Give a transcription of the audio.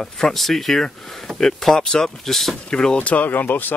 Front seat here, it pops up, just give it a little tug on both sides.